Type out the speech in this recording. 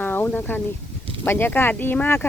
วนะคะนี่ บรรยากาศดีมากค่ะ